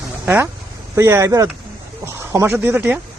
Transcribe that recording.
হ্যাঁ? তো ইয়া, ইবারে হ মাসত দিয়ে দে টিয়া?